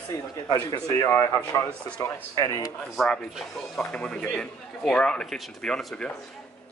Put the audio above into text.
As you can see, I have shutters to stop any rabid fucking women getting in, or out of the kitchen, to be honest with you.